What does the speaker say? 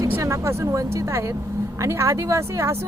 शिक्षणापासून वंचित आहेत आणि आदिवासी असून.